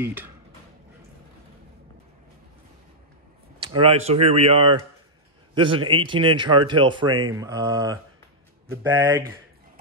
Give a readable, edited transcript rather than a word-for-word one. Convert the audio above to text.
All right, so here we are. This is an 18-inch hardtail frame. The bag.